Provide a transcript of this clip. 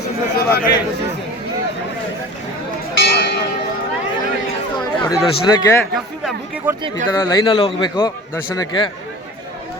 ನೋಡಿ, ದರ್ಶನಕ್ಕೆ ಈ ಥರ ಲೈನಲ್ಲಿ ಹೋಗಬೇಕು ದರ್ಶನಕ್ಕೆ.